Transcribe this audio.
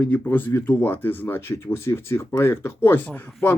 Мені прозвітувати, значить, в усіх цих проєктах. Ось пан.